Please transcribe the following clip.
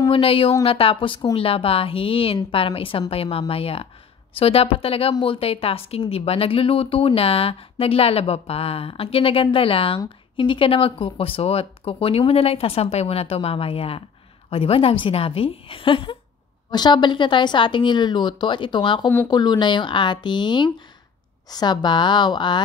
Muna yung natapos kong labahin para maisampay mamaya. So, dapat talaga multitasking, di ba? Nagluluto na, naglalaba pa. Ang kinaganda lang, hindi ka na magkukusot. Kukunin mo na lang, isasampay mo na to mamaya. O, di ba? Ang dami sinabi. O siya, balik na tayo sa ating niluluto. At ito nga, kumukulo na yung ating sabaw.